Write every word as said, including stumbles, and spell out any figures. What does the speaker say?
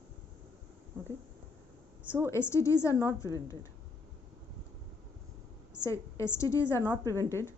Okay. So S T Ds are not prevented. So S T Ds are not prevented.